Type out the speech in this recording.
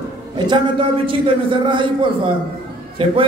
Échame todo el bichito y me cerrás ahí, porfa. Se puede.